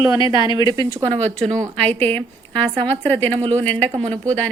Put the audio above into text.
లోనే దాని విడిపించుకొనవచ్చును. అయితే ఆ సంవత్సర దినములు నిండక మునుపు దాని